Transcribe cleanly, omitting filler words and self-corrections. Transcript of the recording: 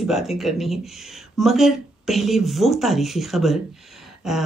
बातें करनी है, मगर पहले वो तारीख़ी ख़बर।